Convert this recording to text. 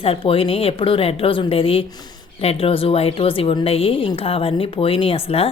పోయినాయి. ఎప్పుడు red rose ఉండేది, రెడ్ రోజు వైట్ రోజ్ ఇవి ఉండేవి, ఇంకా అవన్నీ పోయినాయి అసలు.